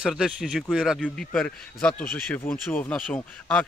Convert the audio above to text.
Serdecznie dziękuję Radiu Biper za to, że się włączyło w naszą akcję.